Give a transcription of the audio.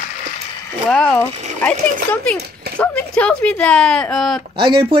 Wow. I think something tells me that I'm going to put